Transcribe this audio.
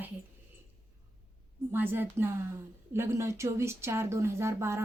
आहे. माझं लग्न 24/4/2012.